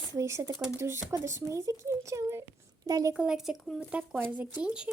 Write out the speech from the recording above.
Вийшла також, дуже шкода, що ми її закінчили. Далі колекція, яку ми також закінчуємо.